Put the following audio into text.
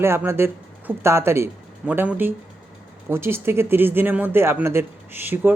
আপনাদের খুব তাড়াতাড়ি মোটামুটি 25 থেকে 30 দিনের মধ্যে আপনাদের শিকড়।